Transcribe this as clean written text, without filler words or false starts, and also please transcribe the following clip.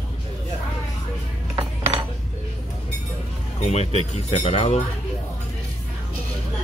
Como este aquí separado.